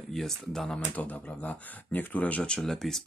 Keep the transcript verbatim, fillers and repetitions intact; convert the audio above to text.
jest dana metoda, prawda? Niektóre rzeczy lepiej.